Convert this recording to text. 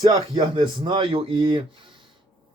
Я не знаю і.